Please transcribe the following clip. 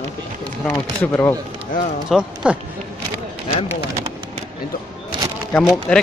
Hranolky super, wow. Jo. Co? Ne, vole. Jen to. Kamo,